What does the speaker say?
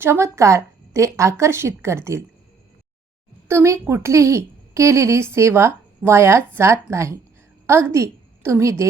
चमत्कार ते आकर्षित करतील. तुम्ही कुठलीही केलेली सेवा वाया जात नाही. अगदी तुम्ही.